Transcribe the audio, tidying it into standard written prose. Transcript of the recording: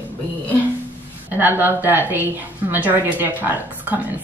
And I love that the majority of their products come in